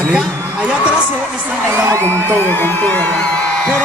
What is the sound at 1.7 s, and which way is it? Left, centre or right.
Whoop, right.